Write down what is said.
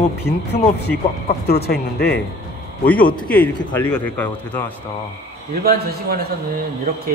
빈틈없이 꽉꽉 들어차 있는데 이게 어떻게 이렇게 관리가 될까요? 대단하시다. 일반 전시관에서는 이렇게.